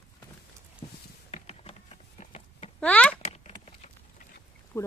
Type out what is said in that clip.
ฮะ